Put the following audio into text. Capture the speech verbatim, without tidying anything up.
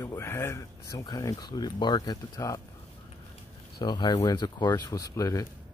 It had some kind of included bark at the top. So high winds, of course, will split it.